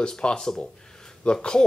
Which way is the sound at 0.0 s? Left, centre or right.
Left.